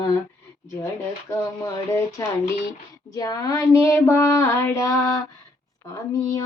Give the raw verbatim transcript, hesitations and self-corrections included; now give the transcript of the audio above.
જળ કમળ છાંડી જાને બાળા, સ્વામી.